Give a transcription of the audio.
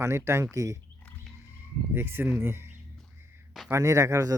পানির ট্যাঙ্কি দেখছেন নি, পানি রাখার জন্য।